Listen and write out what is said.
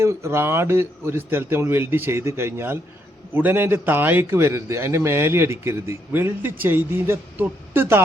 RAD ഒരു സ്ഥലത്ത് നമ്മൾ വെൽഡ് ചെയ്ത് കഴിഞ്ഞാൽ ഉടനെ അതിന്റെ താഴേക്ക് വരരുത്, അതിന്റെ മേലെ അടിക്കരുത്. വെൽഡ് ചെയ്തതിന്റെ തൊട്ട്